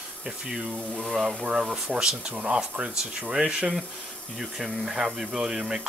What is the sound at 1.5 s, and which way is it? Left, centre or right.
Speech, right.